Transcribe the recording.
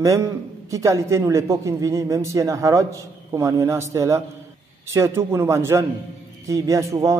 Mem ki kalite nou lepok inn vini, mem si ena haraj, kouma nou ena aster la, sirtou pou nou bann zenn ki bien souvan